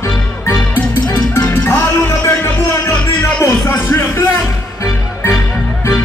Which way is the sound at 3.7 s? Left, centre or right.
Left.